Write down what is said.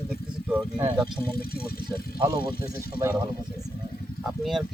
দেখতেছি তো এই হ্যাঁ। জাত সম্বন্ধে কি বলতেছে আর কি? ভালো বলতেছে সবাই, ভালো বলতেছে। আপনি আর কি।